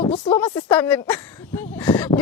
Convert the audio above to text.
Bu sulama sistemlerini.